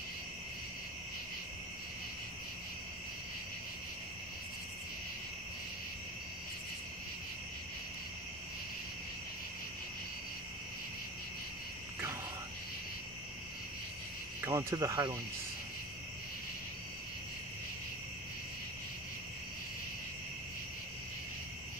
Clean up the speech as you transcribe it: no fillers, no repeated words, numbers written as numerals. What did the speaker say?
Gone. Gone to the highlands.